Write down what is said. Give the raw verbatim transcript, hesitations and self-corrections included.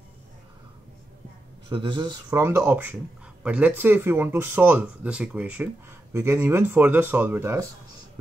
So this is from the option, but let's say if you want to solve this equation, we can even further solve it as